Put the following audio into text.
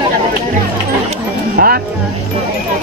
Ha?